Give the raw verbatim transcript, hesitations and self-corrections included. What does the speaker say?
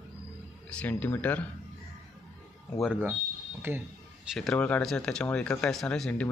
Centimetre वर्ग. Okay, क्षेत्रफळ काढायचं आहे, त्याच्यामुळे एकक काय असणार आहे? सेंटीमीटर.